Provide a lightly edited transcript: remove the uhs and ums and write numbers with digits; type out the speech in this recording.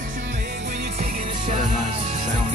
Very nice sound.